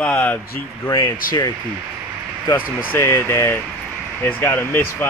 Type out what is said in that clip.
Jeep Grand Cherokee. Customer said that it's got a misfire.